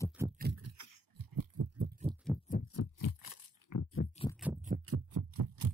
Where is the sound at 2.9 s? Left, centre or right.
Left.